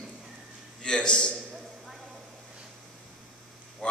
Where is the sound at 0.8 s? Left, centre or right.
Centre.